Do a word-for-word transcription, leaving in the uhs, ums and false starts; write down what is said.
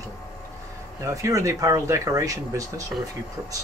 Now, if you're in the apparel decoration business, or if you